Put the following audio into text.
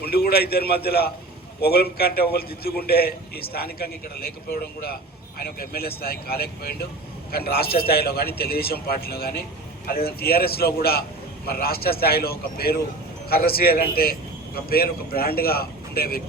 ఉండి కూడా ఇద్దరి మధ్యలో ఒకరి కంటే ఒకరు దిద్దుకుంటే ఈ స్థానికంగా ఇక్కడ లేకపోవడం కూడా ఆయన ఒక ఎమ్మెల్యే స్థాయి కాలేకపోయిండు. కానీ రాష్ట్ర స్థాయిలో కానీ తెలుగుదేశం పార్టీలో కానీ అదేవిధంగా టీఆర్ఎస్లో కూడా మరి రాష్ట్ర స్థాయిలో ఒక పేరు కర్ర శ్రీహరి అంటే ఒక పేరు, ఒక బ్రాండ్గా ఉండే వ్యక్తి.